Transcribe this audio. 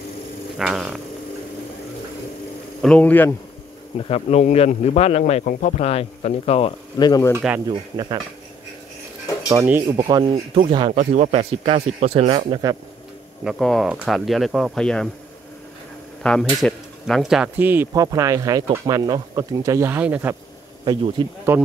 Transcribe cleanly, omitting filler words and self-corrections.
โรงเรือน นะครับโรงเรือนหรือบ้านหลังใหม่ของพ่อพลายตอนนี้ก็เร่งดำเนินการอยู่นะครับ ตอนนี้อุปกรณ์ทุกอย่างก็ถือว่า 80-90% แล้วนะครับ แล้วก็ขาดเหลืออะไรก็พยายาม ทำให้เสร็จหลังจากที่พ่อพลายหายตกมันเนาะก็ถึงจะย้ายนะครับ ไปอยู่ที่ต้น